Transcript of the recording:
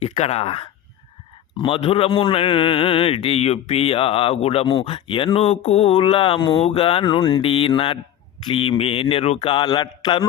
ఇక్కడ మధురము నటి యొప్పియాగుడము ఎనుకూలముగా నుండి నట్లి మేనెరు కాలట్లను.